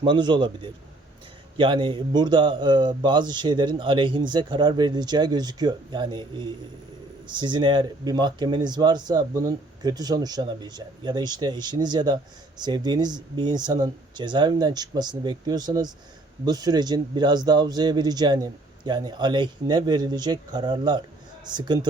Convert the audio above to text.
Olabilir. Yani burada bazı şeylerin aleyhinize karar verileceği gözüküyor. Yani sizin eğer bir mahkemeniz varsa bunun kötü sonuçlanabileceğini ya da işte eşiniz ya da sevdiğiniz bir insanın cezaevinden çıkmasını bekliyorsanız bu sürecin biraz daha uzayabileceğini, yani aleyhine verilecek kararlar sıkıntı.